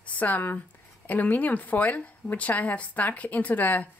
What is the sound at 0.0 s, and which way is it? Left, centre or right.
Speech, left.